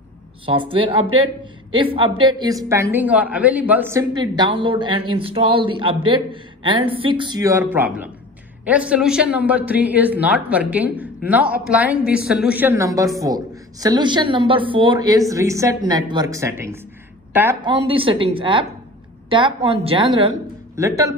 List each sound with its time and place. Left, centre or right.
0.5 s a woman's voice: centre
17.6 s speech: centre